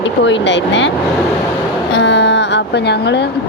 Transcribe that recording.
പോയിട്ടുണ്ടായിരുന്നേ. അപ്പോൾ ഞങ്ങൾ.